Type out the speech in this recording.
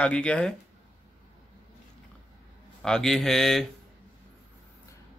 आगे क्या है? आगे है।